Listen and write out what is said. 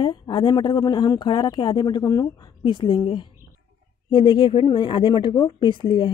आधे मटर को हम खड़ा रखे, आधे मटर को हम लोग पीस लेंगे। ये देखिए फ्रेंड, मैंने आधे मटर को पीस लिया है।